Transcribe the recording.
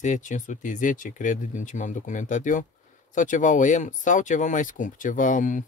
510, cred, din ce m-am documentat eu, sau ceva OEM, sau ceva mai scump, ceva.